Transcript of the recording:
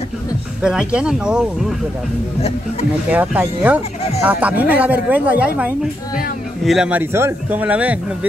Pero hay quienes no, me quedo hasta yo. Hasta a mí me da vergüenza ya, imagínense. ¿Y la Marisol? ¿Cómo la ve?